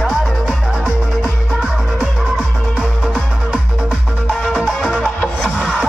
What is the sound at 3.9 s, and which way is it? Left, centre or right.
Music, centre.